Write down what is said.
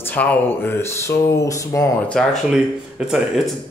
Towel is so small. It's actually, it's